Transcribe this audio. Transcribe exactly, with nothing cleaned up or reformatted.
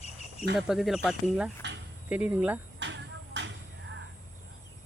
இந்த பகுதியில் பார்த்தீங்களா, தெரியுதுங்களா?